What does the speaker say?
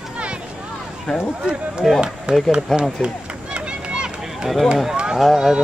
Penalty? Yeah, they got a penalty. I don't know. I don't.